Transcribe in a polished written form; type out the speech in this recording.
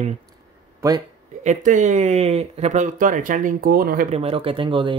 Pues este reproductor, el Shanling Q1, es el primero que tengo de